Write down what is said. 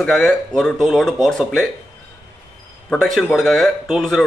ஒரு 2 load power supply, protection போர்டுக்காக 20.